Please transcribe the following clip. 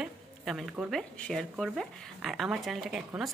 Comment করবে, share করবে, আর আমার চ্যানেলটাকে এখনও।